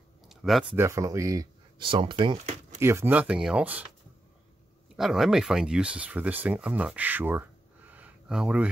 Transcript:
That's definitely something, if nothing else. I don't know, I may find uses for this thing. I'm not sure. What do we